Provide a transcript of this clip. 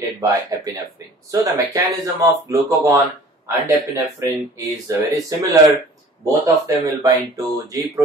By epinephrine. So the mechanism of glucagon and epinephrine is very similar. Both of them will bind to G.